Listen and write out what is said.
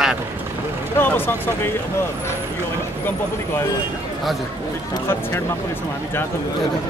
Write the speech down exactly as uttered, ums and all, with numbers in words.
र अब सँगसँगै अब यो अहिले भूकम्प पनि गयो होइन, हजुर, दुःखद क्षणमा पनि छौँ हामी जहाँ।